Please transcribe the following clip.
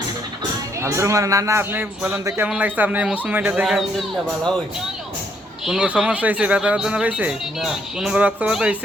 আব্দুর রহমান নানা, আপনি বলেন তো কেমন লাগছে আপনি মুসলমানটা দেখে? আলহামদুলিল্লাহ ভালো হয়েছে। কোনো সমস্যা হয়েছে? ব্যথা বেদনা হয়েছে? না। কোনো রক্তপাত হয়েছে?